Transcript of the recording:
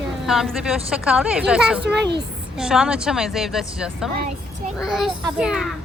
Tamam, bize bir hoşça kaldı, evde açalım. Açmak istiyorum. Şu an açamayız, evde açacağız, tamam mı? Hoşçakalın.